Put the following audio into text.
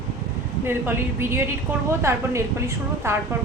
Nail polish video edit করবো, তারপর nail polish করবো, তারপর।